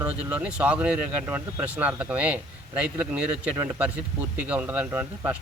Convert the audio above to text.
రోజుల్లోని సాగునీరు అనేటువంటి ప్రశ్నార్థకమే. రైతులకు నీరు వచ్చేటువంటి పరిస్థితి పూర్తిగా ఉండదన్నటువంటి స్పష్టం.